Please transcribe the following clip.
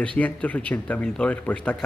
380.000 dólares por esta casa.